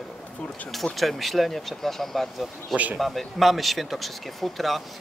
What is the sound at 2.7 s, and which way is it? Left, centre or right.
Speech, right.